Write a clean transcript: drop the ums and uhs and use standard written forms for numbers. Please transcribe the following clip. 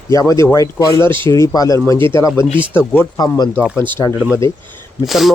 यामध्ये white collar शेळी पालन म्हणजे त्याला बंदिस्त गोट फार्म म्हणतो आपण स्टँडर्डमध्ये. मित्रांनो.